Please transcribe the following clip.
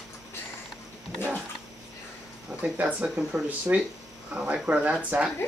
Yeah, I think that's looking pretty sweet. I like where that's at.